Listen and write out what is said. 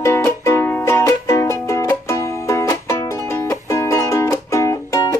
(no speech)